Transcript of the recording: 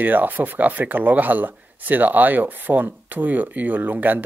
Afafka Afrika looga hadla sida Ayo, Fon, Tuyo iyo Luganda.